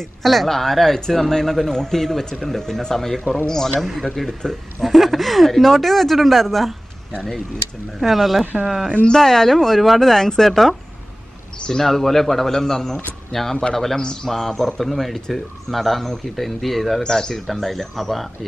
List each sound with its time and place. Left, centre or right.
0.2 s speech: centre
3.8 s speech: centre
8.0 s speech: centre
9.1 s speech: centre
11.8 s speech: centre
17.0 s speech: centre